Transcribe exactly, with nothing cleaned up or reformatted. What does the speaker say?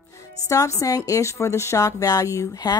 Stop saying ish for the shock value.